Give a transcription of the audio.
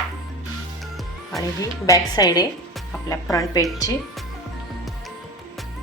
आणि ही back side आहे आपल्या फ्रंट पेजची.